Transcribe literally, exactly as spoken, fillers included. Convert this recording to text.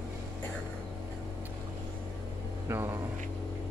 No.